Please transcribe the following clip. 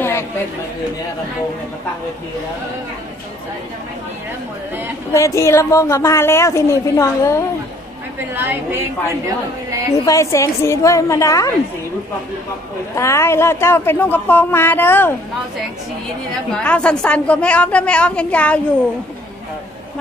แรงเต้นเมื่อคืนนี้ลำโพงเนี่ยมาตั้งเวทีแล้ว สงสัยจะไม่มีแล้วหมดแรง เวทีลำวงก็มาแล้วที่นี่พี่น้องเอ้ย ไม่เป็นไรเพลงขึ้นเดี๋ยวก็มีแรง มีไฟแสงสีด้วยมาดาม สีวุบวับวุบวับเลย ตายแล้วเจ้าเป็นนุ่งกระโปรงมาเด้อ เมาแสงสีนี่แล้วไป เอาสั้นๆก็ไม่ออฟได้ไม่ออฟยังยาวอยู่